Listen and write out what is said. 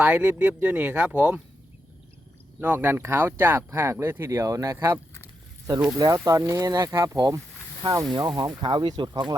ลายริบๆอยู่นี่ครับผม นอกนั้นขาวจากภาคเลยทีเดียวนะครับ สรุปแล้วตอนนี้นะครับผมข้าวเหนียวหอมขาววิสุทธ์ของเรา